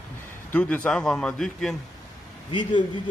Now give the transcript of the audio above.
Ich tue jetzt einfach mal durchgehen. Video.